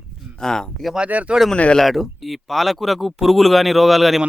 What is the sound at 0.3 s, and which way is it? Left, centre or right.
Speech, centre.